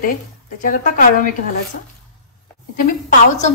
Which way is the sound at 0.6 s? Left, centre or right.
Left.